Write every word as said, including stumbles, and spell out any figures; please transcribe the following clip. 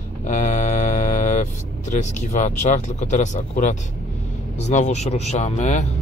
e, wtryskiwaczach, tylko teraz akurat znowuż ruszamy.